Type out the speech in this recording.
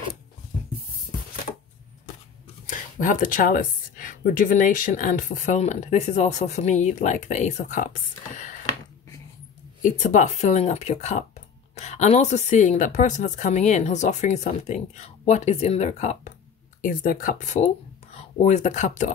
We have the Chalice, rejuvenation and fulfillment. This is also for me like the Ace of Cups. It's about filling up your cup. And also seeing that person that's coming in who's offering you something, what is in their cup? Is their cup full? Or is the cup the